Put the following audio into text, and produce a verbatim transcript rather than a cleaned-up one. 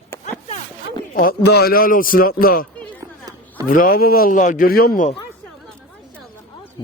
Atla, helal olsun atla. Bravo vallahi, görüyor musun? Maşallah maşallah.